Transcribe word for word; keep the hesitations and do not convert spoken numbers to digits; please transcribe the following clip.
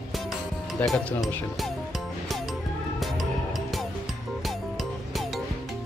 দেখাচ্ছেন অবশ্যই।